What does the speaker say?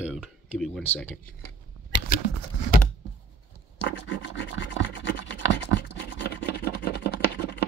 Code. Give me 1 second.